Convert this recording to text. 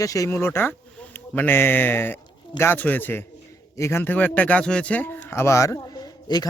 সেই মূলোটা মানে গাছ হয়েছে, এখান থেকেও একটা গাছ হয়েছে, আবার এখান।